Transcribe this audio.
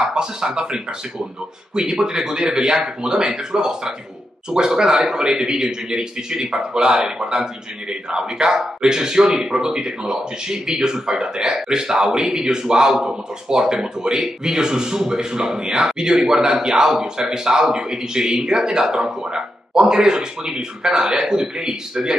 a 60 frame per secondo, quindi potete goderveli anche comodamente sulla vostra TV. Su questo canale troverete video ingegneristici ed in particolare riguardanti l'ingegneria idraulica, recensioni di prodotti tecnologici, video sul fai da te, restauri, video su auto, motorsport e motori, video sul sub e sull'apnea, video riguardanti audio, service audio e DJing ed altro ancora. Ho anche reso disponibili sul canale alcune playlist di